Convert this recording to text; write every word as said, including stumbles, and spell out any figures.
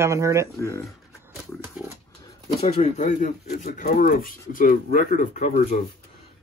Haven't heard it. Yeah, pretty cool. It's actually, it's a cover of, it's a record of covers of.